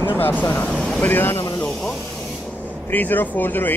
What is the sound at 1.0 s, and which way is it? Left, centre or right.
Speech, left.